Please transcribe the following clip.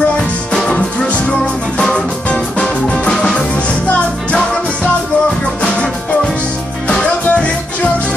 Price, the thrift store on the corner. Start talking the sidewalk up the hip folks, and they hit jokes.